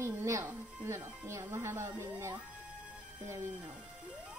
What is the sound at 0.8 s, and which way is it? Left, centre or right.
Speech, right.